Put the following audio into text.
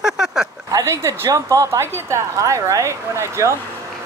I think the jump up, I get that high, right? When I jump?